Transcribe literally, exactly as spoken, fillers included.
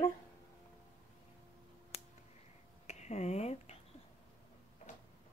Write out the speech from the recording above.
Okay.